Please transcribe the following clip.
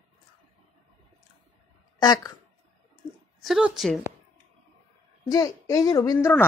এক, সেটা হচ্ছে যে এই যে রবীন্দ্রনাথ।